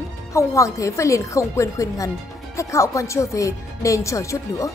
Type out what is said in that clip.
Hồng Hoàng thế vậy liền không quên khuyên ngăn, Thạch Hạo còn chưa về nên chờ chút nữa.